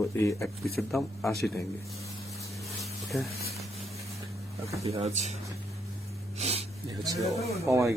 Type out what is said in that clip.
এই এক পিসের দাম 80 টেঙ্গে। ওকে, পেঁয়াজ, এই হচ্ছে।